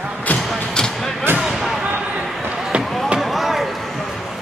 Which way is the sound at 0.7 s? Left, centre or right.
Centre.